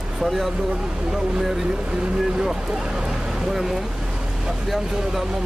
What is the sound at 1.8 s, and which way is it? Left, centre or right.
Speech, centre.